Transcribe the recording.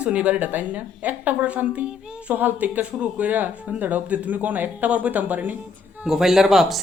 শনিবারটা তাই না একটা বড় শান্তি। সকাল থেকে শুরু কইরা সন্ধ্যাটা অবধি তুমি কোনো একটা বার বইতাম পারিনি। গোপাইলার বাপ।